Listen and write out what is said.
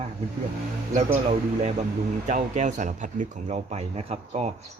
ากๆเพื่อนๆแล้วก็เราดูแลบำรุงเจ้าแก้วสารพัดนึกของเราไปนะครับ ก็